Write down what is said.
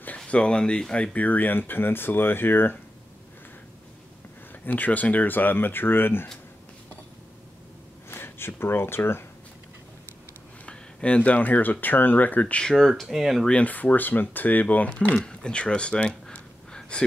It's all on the Iberian Peninsula here. Interesting, there's Madrid, Gibraltar. And down here is a turn record chart and reinforcement table. Interesting. See